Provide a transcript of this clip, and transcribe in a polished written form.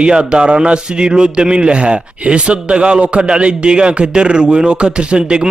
Ayaa daaranaa sidii loo damin lahaa xiisad dagaal oo ka dhacday deegaanka Darar Weyn oo ka tirsan degmada.